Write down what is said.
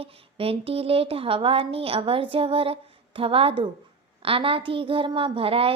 વેન્ટિલેટ, હવાની અવરજવર થવા દો. આનાથી ઘરમાં ભરાયેલ.